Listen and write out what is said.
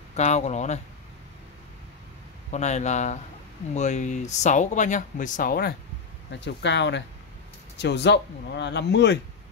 Cao của nó này. Con này là 16 các bác nhá, 16 này là chiều cao này. Chiều rộng của nó là 50.